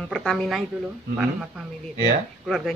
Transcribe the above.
Pertamina itu loh, Pak Rahmat Family itu. Keluarganya.